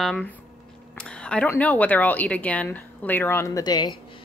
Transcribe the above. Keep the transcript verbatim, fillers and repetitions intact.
Um, I don't know whether I'll eat again later on in the day.